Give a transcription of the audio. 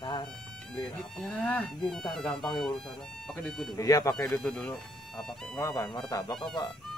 Ntar beli Duitnya. Iya, ntar gampang ya urusannya. Pakai duit gua dulu. Iya, pakai duit lu dulu. Apa kayak mau apa? Martabak apa?